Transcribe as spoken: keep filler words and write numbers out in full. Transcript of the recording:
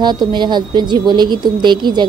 तो मेरे हस्बैंड जी बोले कि तुम देख ही जगह।